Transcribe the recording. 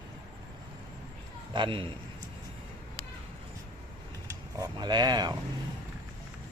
ดัน ออกมาแล้ว